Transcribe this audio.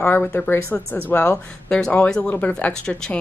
Are with their bracelets as well. There's always a little bit of extra chain.